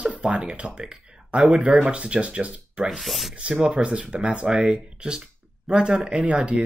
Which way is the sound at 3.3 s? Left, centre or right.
Right.